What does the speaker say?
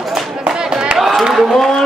2-1.